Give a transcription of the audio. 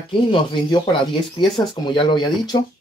Aquí nos rindió para 10 piezas, como ya lo había dicho.